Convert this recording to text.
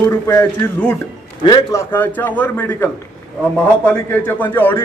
रुपयाची लूट, 1 लाखाच्या वर मेडिकल, महापालिकेचे पण जे ऑडिट.